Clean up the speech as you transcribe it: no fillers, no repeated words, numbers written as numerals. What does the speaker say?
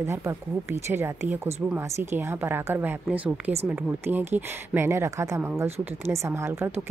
इधर पर कुहू पीछे जाती है। खुशबू मासी के यहाँ पर आकर वह अपने सूटकेस में ढूंढती हैं कि मैंने रखा था मंगलसूत्र इतने संभाल कर, तो।